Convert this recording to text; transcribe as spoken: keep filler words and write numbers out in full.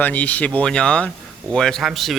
이천이십오 년 오월 삼십 일.